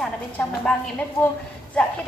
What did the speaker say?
Ở bên trong là 3.000 m2. Dạ khi.